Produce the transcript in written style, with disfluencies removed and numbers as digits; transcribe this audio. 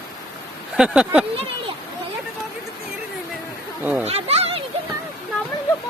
നല്ല പേടിയാ. ആ. അതാണ് എനിക്ക്. നമ്മളിത്.